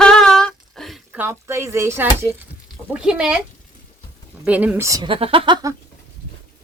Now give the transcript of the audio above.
Kamptayız Eyşançı. Bu kimin? Benimmiş.